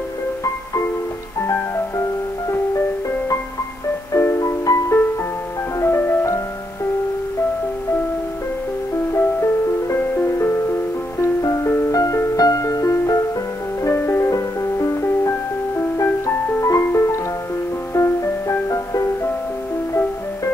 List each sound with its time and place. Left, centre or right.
4.1 s music: left
4.4 s music: left
9.9 s music: left
13.8 s music: left